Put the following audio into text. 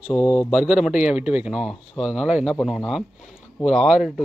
So பர்கரை மட்டும் ஏன் விட்டு வைக்கணும்? ஸோ அதனால் என்ன பண்ணுவோன்னா, ஒரு 6 to